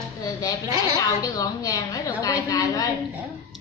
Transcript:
Đẹp chải đầu cho gọn gàng, lấy đồ cài cài coi.